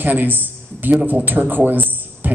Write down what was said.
Kenny's beautiful turquoise.